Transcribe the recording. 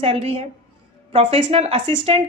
Salary है। Professional assistant.